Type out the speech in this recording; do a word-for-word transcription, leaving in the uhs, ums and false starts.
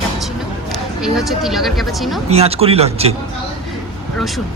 Cappuccino, এই হচ্ছে তিলকের ক্যাপাচিনো। পেঁয়াজ কলি লাগছে। রসুন।